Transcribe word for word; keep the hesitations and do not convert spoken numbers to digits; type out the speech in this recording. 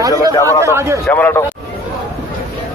चलो camera camera.